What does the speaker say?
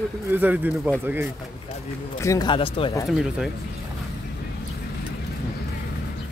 यसरी दिनुपर्छ कि। क्रिम खा जस्तो भइरहेको। कस्तो मिठो छ है।